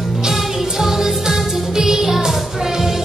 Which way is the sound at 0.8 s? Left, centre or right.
Centre.